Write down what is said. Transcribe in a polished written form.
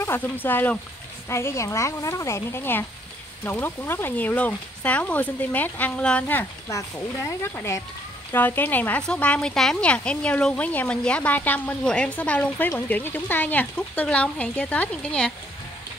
Rất là xum xuê luôn. Đây cái dàn lá của nó rất là đẹp nha cả nhà. Nụ nút cũng rất là nhiều luôn. 60 cm ăn lên ha. Và củ đế rất là đẹp. Rồi cây này mã số 38 nha. Em giao lưu với nhà mình giá 300, bên vừa em sẽ bao luôn phí vận chuyển cho chúng ta nha. Cúc Tư Long hàng chơi Tết nha cả nhà.